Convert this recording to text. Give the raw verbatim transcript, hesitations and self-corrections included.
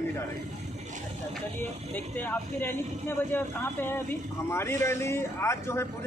जा रही है। अच्छा, चलिए देखते हैं आपकी रैली कितने बजे और कहाँ पे है अभी? हमारी रैली आज जो है पूरे।